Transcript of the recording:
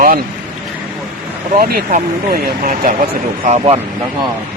ล้อนี่ทำด้วยมาจากวัสดุคาร์บอน แล้วก็